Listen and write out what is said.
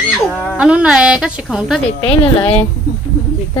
Anh lúc này các chị không tới để bé lên lại.